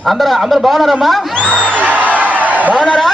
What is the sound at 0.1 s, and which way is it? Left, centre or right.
Speech, centre.